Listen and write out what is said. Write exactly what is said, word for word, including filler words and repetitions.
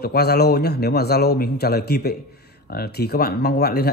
Qua Zalo nhé. Nếu mà Zalo mình không trả lời kịp ấy thì các bạn mong các bạn liên hệ.